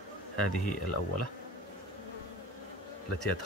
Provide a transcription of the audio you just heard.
هذه الأولى التي.